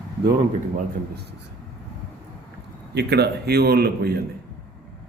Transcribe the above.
దూరం పెట్టి బాగా కనిపిస్తుంది. ఇక్కడ ఈ హోల్లో పోయాలి.